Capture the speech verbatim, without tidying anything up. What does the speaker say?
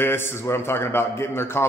This is what I'm talking about, getting their confidence.